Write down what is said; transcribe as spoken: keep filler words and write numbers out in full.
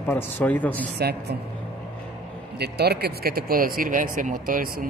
Para sus oídos. Exacto. De torque, pues qué te puedo decir, ¿verdad? Ese motor es un